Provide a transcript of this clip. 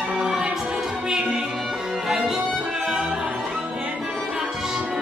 I'm still dreaming. I will curl up in a nutshell.